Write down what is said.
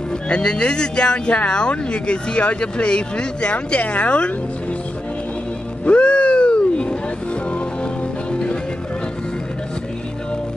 And then this is downtown. You can see all the places downtown. Woo!